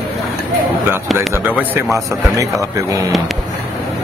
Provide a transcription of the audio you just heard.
O prato da Isabel vai ser massa também, que ela pegou um.